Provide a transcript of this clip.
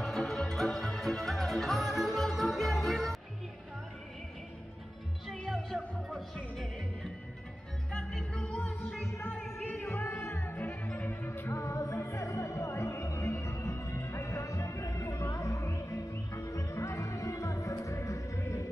Și eu joc cu oricine, dacă-i frumos și-i tare ghiniu, azi-i sărbătoare, hai joacă cu mare, hai.